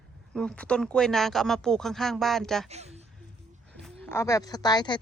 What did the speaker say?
ต้นกล้วยนางก็เอามาปลูกข้างๆบ้านจ้ะ เอาแบบสไตล์ไ